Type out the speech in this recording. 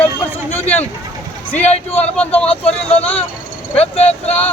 Helpers union CITU అనుబంధం ఆధ్వర్యంలోన పెద్ద ఎత్తున.